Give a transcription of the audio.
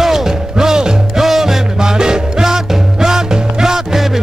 Roll, roll, roll, everybody. Rock, rock, rock, everybody.